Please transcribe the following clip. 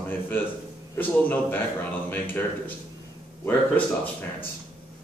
May 5th, there's a little no background on the main characters. Where are Kristoff's parents?